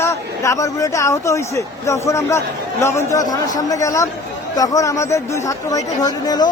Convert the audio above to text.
Rubber বুলেটে আহত হয়েছে। যখন আমরা লবণচরা থানার সামনে গেলাম তখন আমাদের দুই ছাত্র ভাইকে ধরে নিল।